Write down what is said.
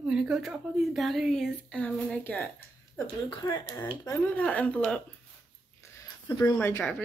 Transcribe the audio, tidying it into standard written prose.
I'm gonna go drop all these batteries and I'm gonna get the blue card and my move out envelope. I'm gonna bring my driver's